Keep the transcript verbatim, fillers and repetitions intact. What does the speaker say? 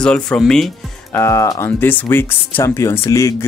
All from me uh, on this week's Champions League.